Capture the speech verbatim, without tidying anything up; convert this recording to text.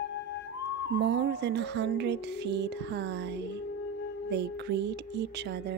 More than a hundred feet high, they greet each other.